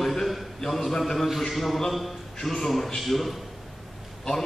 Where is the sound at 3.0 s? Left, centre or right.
Centre.